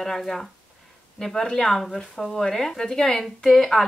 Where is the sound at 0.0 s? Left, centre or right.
Centre.